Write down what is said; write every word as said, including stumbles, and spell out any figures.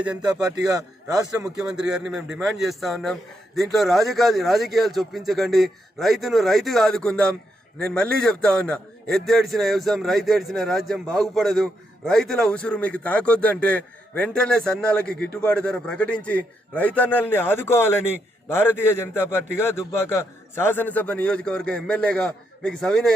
జనతా పార్టీగా రాష్ట్ర ముఖ్యమంత్రి గారిని మేము డిమాండ్ చేస్తా ఉన్నాం. దీంట్లో రాజకీయాలు రాజకీయాలు చొప్పించకండి, రైతును రైతుగా ఆదుకుందాం. నేను మళ్ళీ చెప్తా ఉన్నా, ఎద్దేడ్చిన వ్యవసాయం రైతు ఏడ్చిన రాజ్యం బాగుపడదు. రైతుల ఉసురు మీకు తాకొద్దంటే వెంటనే సన్నాలకి గిట్టుబాటు ధర ప్రకటించి రైతన్నల్ని ఆదుకోవాలని భారతీయ జనతా పార్టీగా దుబ్బాక శాసనసభ నియోజకవర్గ ఎమ్మెల్యేగా మీకు సవినయ.